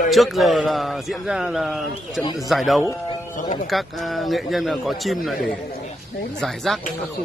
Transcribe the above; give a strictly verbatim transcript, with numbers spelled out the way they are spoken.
Trước giờ là diễn ra là trận giải đấu, các nghệ nhân có chim là để giải rác các khu.